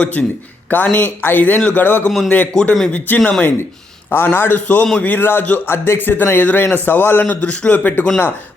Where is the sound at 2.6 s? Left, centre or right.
Centre.